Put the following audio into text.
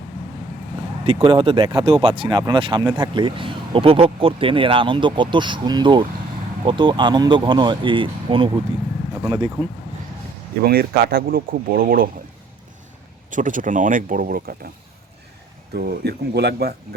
ঠিক করে হয়তো দেখাতেও পাচ্ছি না, আপনারা সামনে থাকলে উপভোগ করতেন এর আনন্দ কত সুন্দর, কত আনন্দ ঘন এই অনুভূতি। আপনারা দেখুন, এবং এর কাঁটাগুলো খুব বড় বড় হয়, ছোট ছোট না, অনেক বড় বড় কাঁটা। তো এরকম গোলাপ।